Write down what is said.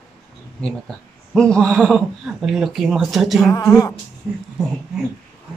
Hindi mata. Wow! Ang laki mata, Tintin.